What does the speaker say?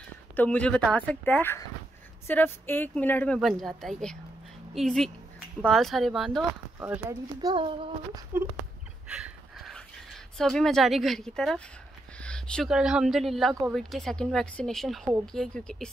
तो मुझे बता सकता है। सिर्फ 1 मिनट में बन जाता है ये, इजी। बाल सारे बांधो और ready to go. सो अभी मैं जा रही घर की तरफ। शुक्र अल्हम्दुलिल्लाह कोविड की सेकंड वैक्सीनेशन हो गई है, क्योंकि इस